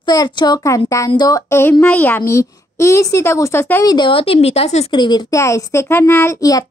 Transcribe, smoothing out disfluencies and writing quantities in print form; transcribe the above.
Ferxxo cantando en Miami. Y si te gustó este video, te invito a suscribirte a este canal y a